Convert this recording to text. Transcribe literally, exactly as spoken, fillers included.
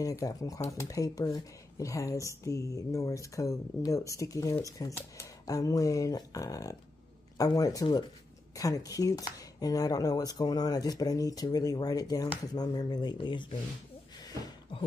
I got from Cloth and Paper. It has the Norris Cove note sticky notes because um, when uh, I want it to look kind of cute, and I don't know what's going on. I just, but I need to really write it down because my memory lately has been a whole